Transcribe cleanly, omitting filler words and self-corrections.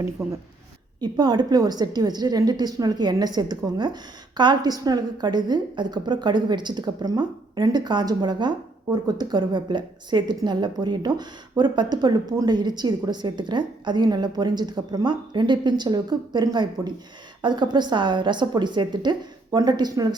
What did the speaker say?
பண்ணிக்கோங்க. இப்போ அடுப்பில் ஒரு சட்டி வச்சுட்டு 2 டீஸ்பூன் அளவுக்கு எண்ணெய் சேர்த்துக்கோங்க. 1/4 டீஸ்பூன் அளவுக்கு கடுகு, அதுக்கப்புறம் கடுகு வெடிச்சதுக்கப்புறமா 2 காஞ்ச மிளகா, ஒரு கொத்து கருவேப்பிலை சேர்த்துட்டு நல்லா பொரியட்டும். ஒரு 10 பல்லு பூண்டை இடித்து இது கூட சேர்த்துக்கிறேன். அதையும் நல்லா பொரிஞ்சதுக்கப்புறமா 2 பிஞ்ச் அளவுக்கு பெருங்காய பொடி, அதுக்கப்புறம் ரசப்பொடி சேர்த்துட்டு 1.5 டீஸ்பூன் அளவுக்கு.